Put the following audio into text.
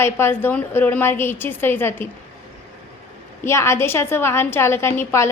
Bypass, Daund रोडमार्गे इच्छित स्थळी जातील. या आदेशाचं वाहन चालकांनी पालन.